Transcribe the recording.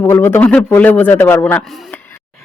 বলবো তোমাদের বলে বোঝাতে পারবো না।